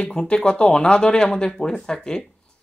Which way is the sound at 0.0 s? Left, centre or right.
Centre.